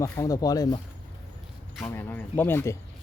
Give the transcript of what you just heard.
บ่ของตาพ่อเลยบ่ บ่แม่นบ่แม่น บ่แม่นติ